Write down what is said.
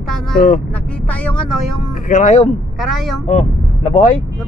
Oh. Nakita yung ano, yung Karayom. Karayom. Oh, nabuhay?